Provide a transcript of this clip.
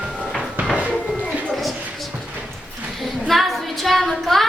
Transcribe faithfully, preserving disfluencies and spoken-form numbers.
Надзвичайно класно.